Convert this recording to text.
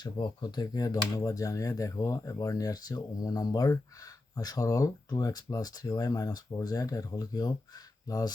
পক্ষ থেকে ধন্যবাদ জানিয়ে দেখো, এবার নিয়ে আসছে ওমো নাম্বার সরল 2x plus 3y minus 4z এর whole cube plus.